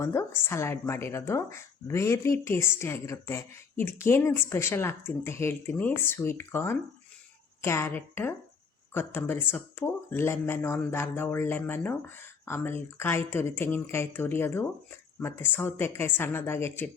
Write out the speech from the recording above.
ಒಂದು ಸಲಾಡ್ ಮಾಡಿರೋದು. ವೆರಿ ಟೇಸ್ಟಿಯಾಗಿರುತ್ತೆ. ಇದಕ್ಕೇನೇನು ಸ್ಪೆಷಲ್ ಹಾಕ್ತೀನಿ ಅಂತ ಹೇಳ್ತೀನಿ. Sweet corn, carrot, ಕೊತ್ತಂಬರಿ ಸೊಪ್ಪು, ಲೆಮನ್ ಒಂದು ಅರ್ಧ ಒಳ್ಳೆ ಲೆಮನ್ನು, ಆಮೇಲೆ ಕಾಯಿ ತುರಿ, ತೆಂಗಿನಕಾಯಿ ತುರಿ ಅದು, ಮತ್ತು ಸೌತೆಕಾಯಿ ಸಣ್ಣದಾಗಿ ಹೆಚ್ಚಿಟ್ಟು.